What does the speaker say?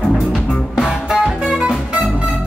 (no speech)